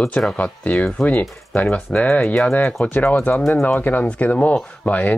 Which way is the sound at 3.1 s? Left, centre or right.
Left.